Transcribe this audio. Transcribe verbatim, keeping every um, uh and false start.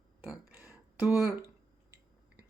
Так. То.